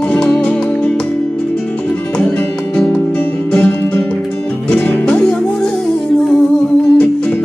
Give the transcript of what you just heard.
María Moreno.